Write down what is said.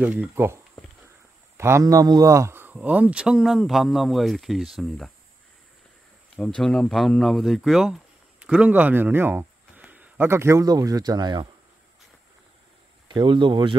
여기 있고 밤나무가, 엄청난 밤나무가 이렇게 있습니다. 엄청난 밤나무도 있고요. 그런가 하면은요, 아까 개울도 보셨잖아요. 개울도.